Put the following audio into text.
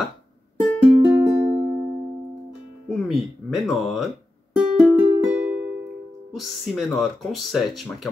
O Mi menor, o Si menor com sétima, que é